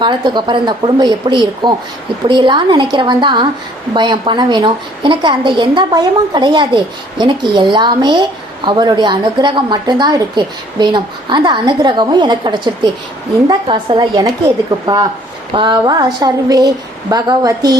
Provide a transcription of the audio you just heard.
காலத்துக்கு அப்புறம் இந்த குடும்பம் எப்படி இருக்கும், இப்படியெல்லாம் நினைக்கிறவன் தான் பயம், பணம் வேணும். எனக்கு அந்த எந்த பயமும் கிடையாது. எனக்கு எல்லாமே அவருடைய அனுகிரகம் மட்டும்தான் இருக்குது வேணும். அந்த அனுகிரகமும் எனக்கு கிடச்சிருது. இந்த காசெல்லாம் எனக்கு எதுக்குப்பா? பாவா சர்வே பகவதி.